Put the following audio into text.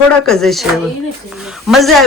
થોડાક જ હશે હવે. મજા.